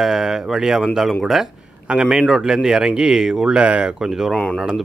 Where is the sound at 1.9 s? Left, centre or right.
Right.